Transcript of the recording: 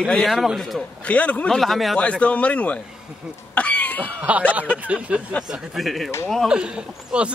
Khiyaano ma ku jirto. Khiyaano kuma jirto, waa isdabamarin waaye.